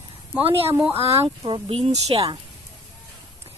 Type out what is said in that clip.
Mao ni amo ang probinsya.